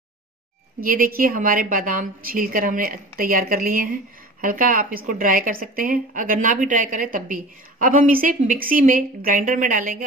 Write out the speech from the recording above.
ये देखिए हमारे बादाम छील कर हमने तैयार कर लिए हैं। हल्का आप इसको ड्राई कर सकते हैं, अगर ना भी ड्राई करें तब भी। अब हम इसे मिक्सी में, ग्राइंडर में डालेंगे।